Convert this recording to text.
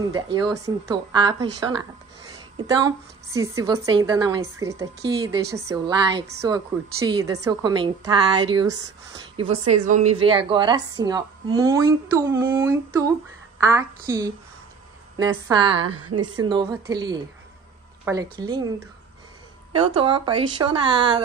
Eu, assim, tô apaixonada. Então, se você ainda não é inscrito aqui, deixa seu like, sua curtida, seus comentários. E vocês vão me ver agora assim, ó, muito, muito aqui nesse novo ateliê. Olha que lindo! Eu tô apaixonada.